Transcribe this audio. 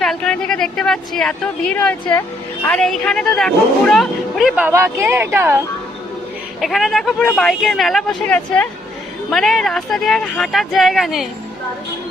Balcony থেকে দেখতে পাচ্ছি এত ভিড় হয়েছে। আর এইখানে তো দেখো পুরো, ওরে বাবা কে এটা, এখানে দেখো পুরো বাইকের মেলা বসে গেছে, মানে রাস্তা দিয়ে আর হাঁটার জায়গা নেই।